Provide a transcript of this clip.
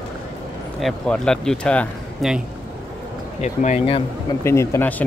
ແອພອດລັດຢູທາໃຫຍ່ ເຮັດໃໝ່ງາມ ມັນເປັນອິນເຕີເນຊັນ.